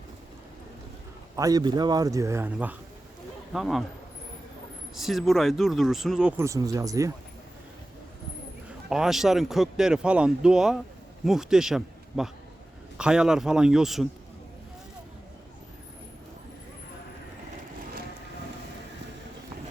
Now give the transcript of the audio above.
Ayı bile var diyor yani bak. Tamam. Siz burayı durdurursunuz, okursunuz yazıyı. Ağaçların kökleri falan, doğa muhteşem. Bak kayalar falan yosun.